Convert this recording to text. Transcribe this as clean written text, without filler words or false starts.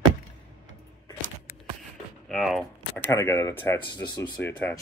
Now, I kind of got it attached, just loosely attached.